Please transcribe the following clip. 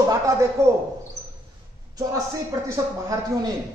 Data देखो, 84% भारतीयों ने।